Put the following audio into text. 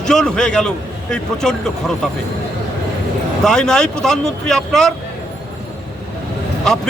জন হয়ে গেল এই প্রচণ্ড খরতাপে। তাই নাই প্রধানমন্ত্রী আপনার? আপনি।